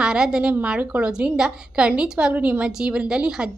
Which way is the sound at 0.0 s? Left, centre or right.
Centre.